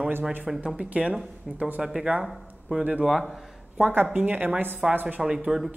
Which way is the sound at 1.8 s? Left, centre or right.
Centre.